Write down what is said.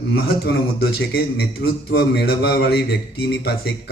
મહત્ત્વનો મુદ્દો છે કે નેતૃત્વ મેળવવાવાળી વ્યક્તિની પાસે.